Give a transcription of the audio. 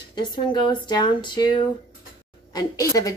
This one goes down to an eighth of a